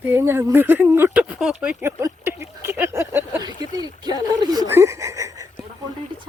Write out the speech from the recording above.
ഞങ്ങൾ എങ്ങോട്ട് പോയോണ്ടിരിക്കാണ്. എനിക്ക് തിരിക്കാനറിയോ?